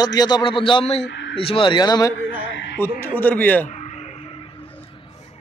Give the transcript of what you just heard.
ये तो अपने पंजाब में ही, इसमें हरियाणा में उधर भी है।